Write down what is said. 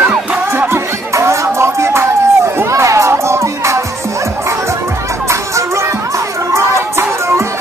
Walk it by yourself. Walk it by yourself. To the right, to the right, to the right.